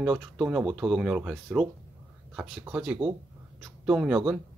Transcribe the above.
축동력, 모터 동력으로 갈수록 값이 커지고, 축동력은